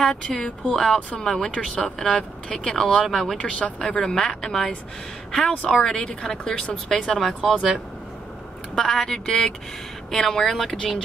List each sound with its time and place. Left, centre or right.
0.2 s speech: centre
3.3 s speech: left
7.2 s speech: centre
7.5 s speech: centre
8.7 s speech: centre